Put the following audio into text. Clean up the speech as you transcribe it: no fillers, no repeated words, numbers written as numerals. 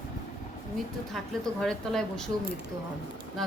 মৃত্যু থাকলে তো ঘরের তলায় বসেও মৃত্যু হয় না।